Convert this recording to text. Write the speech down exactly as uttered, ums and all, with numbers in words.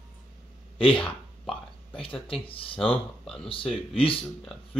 Ei, rapaz, presta atenção, rapaz, no serviço, minha filha.